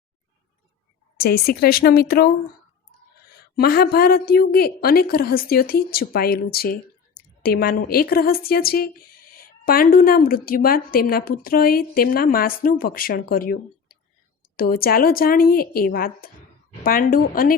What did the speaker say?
જય શ્રી કૃષ્ણ મિત્રો. મહાભારત યુગ એ અનેક રહસ્યોથી છુપાયેલું છે. તેમાંનું એક રહસ્ય છે પાંડુના મૃત્યુ બાદ તેમના પુત્રએ તેમના માંસનું ભક્ષણ કર્યું. તો ચાલો જાણીએ એ વાત. પાંડુ અને